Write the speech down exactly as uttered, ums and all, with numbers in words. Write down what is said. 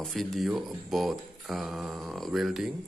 Video about uh, welding.